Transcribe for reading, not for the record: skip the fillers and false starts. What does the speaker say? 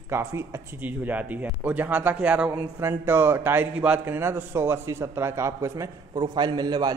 काफ़ी अच्छी चीज़ हो जाती है। और जहाँ तक यार फ्रंट टायर की बात करें ना तो 180/17 का आपको इसमें प्रोफाइल मिलने वाली।